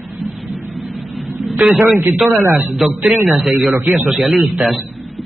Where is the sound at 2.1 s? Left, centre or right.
Centre.